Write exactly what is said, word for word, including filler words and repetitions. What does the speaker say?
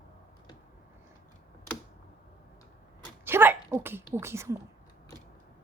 제발! 오케이, 오케이, 성공.